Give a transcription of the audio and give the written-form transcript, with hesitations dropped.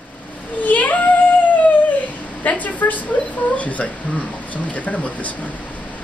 Yay! That's your first spoonful. She's like, something different about this spoon.